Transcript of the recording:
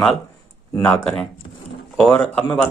ना करें। और अब मैं बात